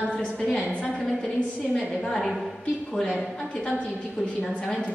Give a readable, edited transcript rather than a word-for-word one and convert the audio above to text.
Un'altra esperienza, anche mettere insieme le varie piccole, anche tanti piccoli finanziamenti.